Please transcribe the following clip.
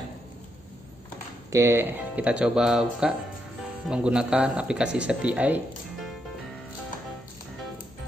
Oke, kita coba buka menggunakan aplikasi Safety Eye.